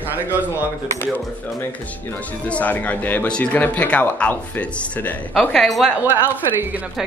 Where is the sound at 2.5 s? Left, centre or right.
Centre.